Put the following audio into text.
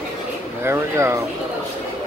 There we go.